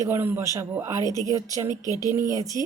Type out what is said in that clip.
গরম বসাবো। আর এদিকে হচ্ছে আমি কেটে নিয়েছি।